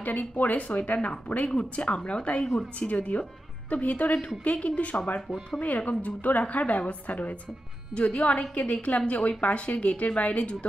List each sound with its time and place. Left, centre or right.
0.0 s a woman's voice: left; by 2.6 s centre
2.9 s a woman's voice: left